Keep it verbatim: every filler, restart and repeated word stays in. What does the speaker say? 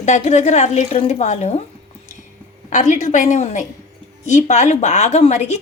దగ్గర దగ్గర అర లీటర్ ఉంది పాలు, అర లీటర్ పైనే ఉన్నాయి. ఈ పాలు బాగా మరిగి.